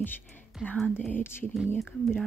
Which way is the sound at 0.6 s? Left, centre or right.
Right.